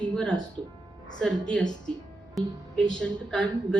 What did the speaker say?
Fever असतो, सर्दी असते, पेशंट कान.